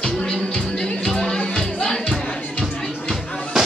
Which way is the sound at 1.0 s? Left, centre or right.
Centre.